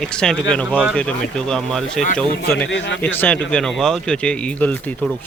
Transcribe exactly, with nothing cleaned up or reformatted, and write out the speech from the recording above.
એકસાઠ રૂપિયાનો ભાવ થયો. તમે જો, આ માલ છે, ચૌદસો ને એકસાઠ રૂપિયાનો ભાવ થયો છે. ઈગલથી થોડુંક.